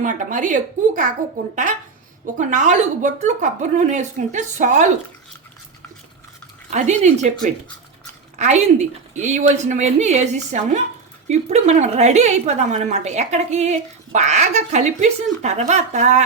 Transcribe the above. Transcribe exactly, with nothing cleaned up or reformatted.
అనమాట. మరి ఎక్కువ కాకోకుండా ఒక నాలుగు బొట్లు కొబ్బరి నూనె వేసుకుంటే చాలు. అది నేను చెప్పేది. అయింది, వేయవలసినవన్నీ వేసేసాము. ఇప్పుడు మనం రెడీ అయిపోదాం అనమాట. ఎక్కడికి బాగా కలిపేసిన తర్వాత.